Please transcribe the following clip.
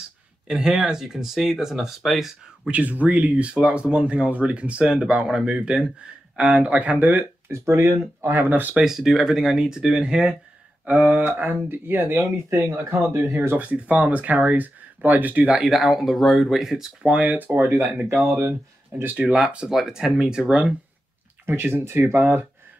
In here, as you can see, there's enough space, which is really useful. That was the one thing I was really concerned about when I moved in, and I can do it. It's brilliant. I have enough space to do everything I need to do in here. And yeah, the only thing I can't do in here is obviously the farmer's carries, but I just do that either out on the road where if it's quiet, or I do that in the garden and just do laps of like the 10-meter run, which isn't too bad.